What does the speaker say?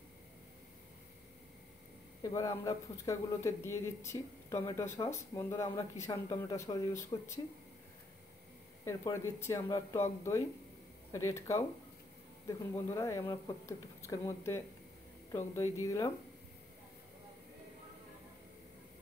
এবার আমরা ফুচকাগুলোতে দিয়ে দিচ্ছি টমেটো সস। বন্ধুরা, আমরা কিষান tomato sauce use করছি। এরপরে দিচ্ছি আমরা টক দই, রেড কাউ। দেখুন বন্ধুরা, আমরা প্রত্যেকটা ফুচকার মধ্যে টক দই দিয়ে দিলাম।